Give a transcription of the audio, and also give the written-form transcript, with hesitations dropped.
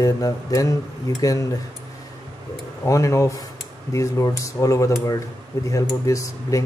Then you can on and off these loads all over the world with the help of this Blynk